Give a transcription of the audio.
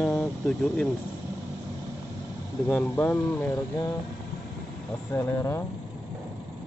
7 inch dengan ban mereknya Accelera.